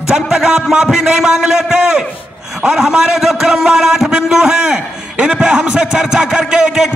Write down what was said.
जब तक आप माफी नहीं मांग लेते और हमारे जो क्रमवार 8 बिंदु हैं इन पे हमसे चर्चा करके एक एक।